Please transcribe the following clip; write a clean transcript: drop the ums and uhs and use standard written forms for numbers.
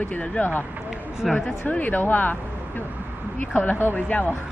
会觉得热哈。是啊。如果在车里的话，就一口都喝不下哦。